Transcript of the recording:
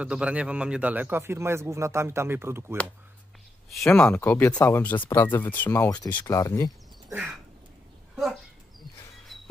Do Braniewa mam niedaleko, a firma jest główna tam i tam jej produkują. Siemanko, obiecałem, że sprawdzę wytrzymałość tej szklarni.